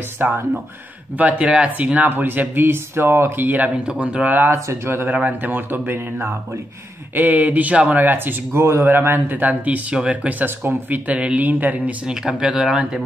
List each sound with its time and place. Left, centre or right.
0.2 s speech: right
2.0 s speech: right
3.7 s speech: centre
4.3 s speech: right
5.1 s speech: right
7.2 s speech: right
8.0 s speech: right
8.5 s speech: right
8.8 s speech: right
9.4 s speech: right
10.4 s speech: right
11.1 s speech: right
12.0 s speech: centre